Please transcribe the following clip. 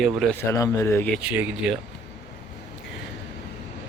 Buraya selam veriyor, geçiyor gidiyor.